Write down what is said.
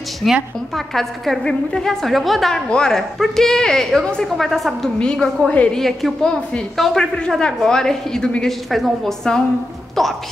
Vamos pra casa que eu quero ver muita reação. Já vou dar agora, porque eu não sei como vai estar sábado, domingo, a correria aqui, o povo fica. Então eu prefiro já dar agora e domingo a gente faz uma almoção top.